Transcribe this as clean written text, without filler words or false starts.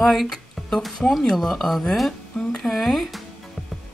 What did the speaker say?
Like the formula of it, okay.